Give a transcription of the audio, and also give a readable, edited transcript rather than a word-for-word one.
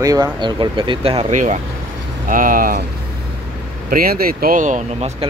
Arriba, el golpecito es arriba. Prende y todo, nomás que